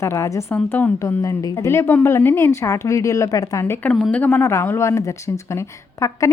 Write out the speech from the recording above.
రాజసంతో ఉంటుందండి. కదిలే బొమ్మలన్నీ నేను షార్ట్ వీడియోలో పెడతా అండి. ఇక్కడ ముందుగా మనం రాముల వారిని దర్శించుకొని పక్కనే.